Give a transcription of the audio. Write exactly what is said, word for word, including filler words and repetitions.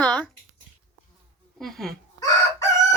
Ага. Угу.